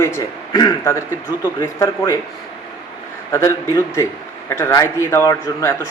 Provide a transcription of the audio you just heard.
হয়েছে তাদেরকে দ্রুত গ্রেফতার করে তাদের বিরুদ্ধে একটা রায় দিয়ে দেওয়ার জন্য এত।